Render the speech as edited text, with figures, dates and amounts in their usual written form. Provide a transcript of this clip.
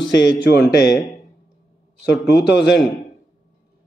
చేయొచ్చు అంటే, సో 2000.